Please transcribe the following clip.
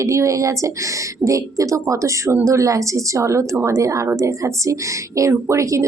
Ready হয়ে গেছে। দেখতে তো কত সুন্দর লাগছে। চলো তোমাদের আরও দেখাচ্ছি। এর উপরে কিন্তু।